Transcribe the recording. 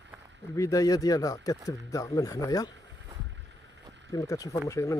البداية ديالها كتبدا من هنايا كما كتشوفوا المشاهدين، من.